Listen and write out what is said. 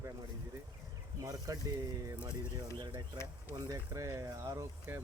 ಎಕರೆ ಮಾಡಿದ್ದೀರಿ. ಮರಕಡ್ಡಿ ಮಾಡಿದ್ರಿ 1-2 ಎಕರೆ, 1 ಎಕರೆ 6ಕ್ಕೆ.